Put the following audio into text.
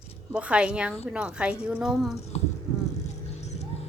บ่ไข้หยังพี่น้อง ไข้หิวนม